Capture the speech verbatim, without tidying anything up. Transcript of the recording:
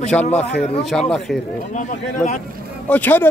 ان شاء الله خير، ان شاء الله خير. شحال؟